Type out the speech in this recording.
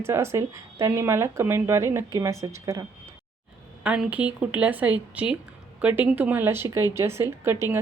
असेल त्यांनी मला कमेंटद्वारे नक्की मेसेज करा. आणखी कुठल्या साईजची कटिंग तुम्हाला शिकायची असेल, कटिंग.